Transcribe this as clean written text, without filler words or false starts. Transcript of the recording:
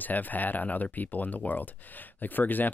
Have had on other people in the world. Like, for example,